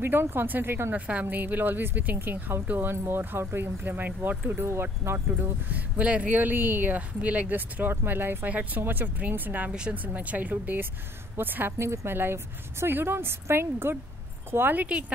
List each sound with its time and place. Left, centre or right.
0.0 s speech: right
0.9 s speech: right
4.5 s speech: right
9.7 s a woman's voice: centre
10.0 s speech: right
11.8 s speech: right
12.8 s speech: right
14.9 s speech: centre